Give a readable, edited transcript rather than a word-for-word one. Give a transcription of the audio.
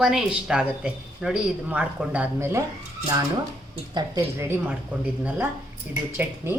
ಇಷ್ಟ ಆಗುತ್ತೆ. ನೋಡಿ, ಇದು ಮಾಡ್ಕೊಂಡಾದಮೇಲೆ ನಾನು ಈ ತಟ್ಟೆಲಿ ರೆಡಿ ಮಾಡ್ಕೊಂಡಿದ್ನಲ್ಲ, ಇದು ಚಟ್ನಿ.